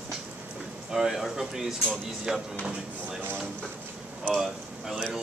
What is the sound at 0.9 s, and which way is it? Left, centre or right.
Speech, centre.